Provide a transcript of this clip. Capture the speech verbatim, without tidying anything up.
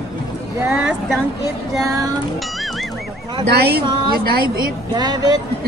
Just dunk it down. Dive, you dive it. Dive it.